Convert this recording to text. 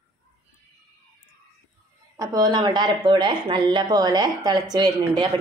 അപ്പോൾ നമ്മുടെ അരപ്പ് ഇവിടെ നല്ല പോലെ തിളച്ച് വരുന്നുണ്ട്. അപ്പം